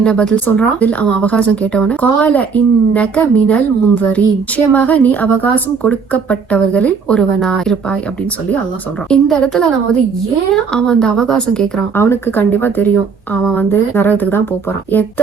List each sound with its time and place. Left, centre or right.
0.0 s a woman's voice: centre
9.2 s a woman's voice: centre
11.9 s speech: left
12.4 s a woman's voice: left